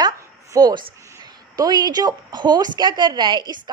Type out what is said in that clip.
Force. तो ये जो हॉर्स क्या कर रहा है, इस